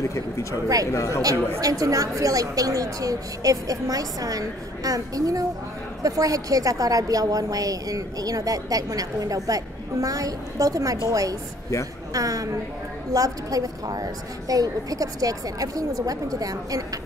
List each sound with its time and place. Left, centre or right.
0.1 s speech: left
1.2 s a woman's voice: right